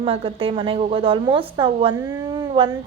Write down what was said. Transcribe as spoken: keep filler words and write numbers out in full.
ಆಗುತ್ತೆ ಮನೆಗೆ ಹೋಗೋದು. ಆಲ್ಮೋಸ್ಟ್ ನಾವು ಒನ್ ಒನ್.